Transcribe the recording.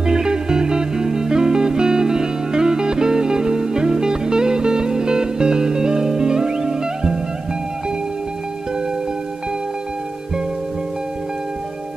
(no speech)